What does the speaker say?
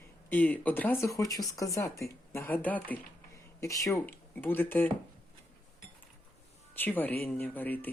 І одразу хочу сказати, нагадати, якщо будете чи варення варити,